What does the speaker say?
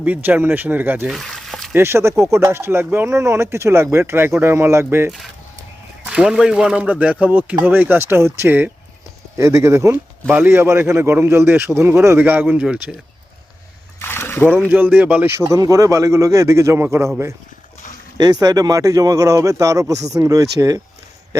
বীজ জার্মিনেশনের কাজে। এর সাথে কোকো ডাস্ট লাগবে, অন্যান্য অনেক কিছু লাগবে, ট্রাইকোডার্মা লাগবে। One by one আমরা দেখাবো কীভাবে এই কাজটা হচ্ছে। এদিকে দেখুন, বালি আবার এখানে গরম জল দিয়ে শোধন করে ওদিকে আগুন জ্বলছে। গরম জল দিয়ে বালি শোধন করে বালিগুলোকে এদিকে জমা করা হবে। এই সাইডে মাটি জমা করা হবে, তারও প্রসেসিং রয়েছে।